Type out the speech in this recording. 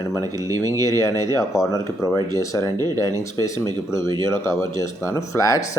And మనకి living area అనేది ఆ కార్నర్కి ప్రొవైడ్ చేశారండి. డైనింగ్ స్పేస్ మీకు ఇప్పుడు వీడియోలో కవర్ చేస్తున్నాను. ఫ్లాట్.